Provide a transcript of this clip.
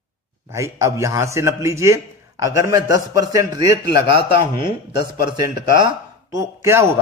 भाई अब यहां से नप लीजिए, अगर मैं 10% रेट लगाता हूं 10% का, तो क्या होगा?